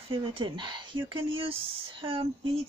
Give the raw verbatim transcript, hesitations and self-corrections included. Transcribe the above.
Fill it in. You can use, um, you need